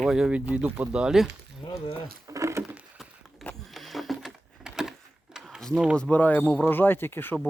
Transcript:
Давай я відійду подалі. Ну да. Знову збираємо врожай, тільки що.